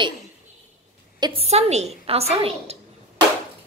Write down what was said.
It's sunny outside.